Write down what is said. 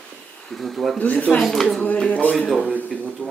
Підготувати не то, Дуже файний що це, договір, я читала. типовий договір підготувати.